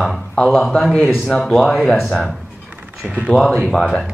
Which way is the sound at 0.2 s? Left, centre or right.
Centre.